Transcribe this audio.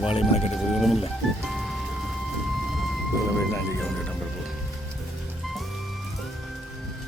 வாழை மணக்கட்டு இல்லை. வேண்டாம். நம்பர்.